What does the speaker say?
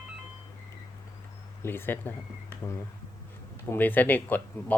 Reset นะครับตรงนี้ ปุ่ม reset นี่กด